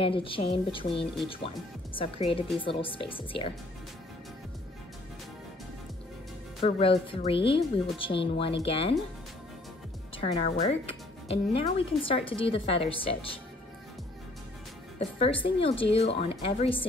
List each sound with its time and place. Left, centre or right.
0.0 s speech: centre
6.6 s speech: left
10.1 s speech: left
15.0 s speech: left